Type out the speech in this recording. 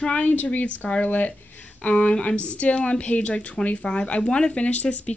Trying to read Scarlet. I'm still on page like 25. I want to finish this.